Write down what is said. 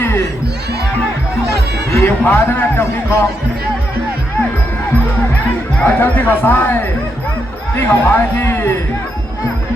ที่ขวาทางด้านเจ้าคิงคอง หายเชิงที่เข่าซ้าย ที่เข่าขวาที่